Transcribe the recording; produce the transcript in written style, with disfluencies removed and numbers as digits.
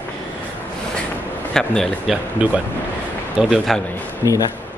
แทบเหนื่อยเลยเดี๋ยวดูก่อน ต้องเดินทางไหนนี่นะ